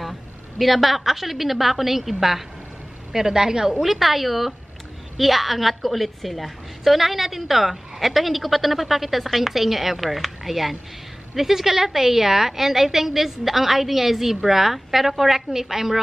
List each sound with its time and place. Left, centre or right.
0.6 s a woman's voice: centre
3.1 s a woman's voice: centre
3.8 s a woman's voice: centre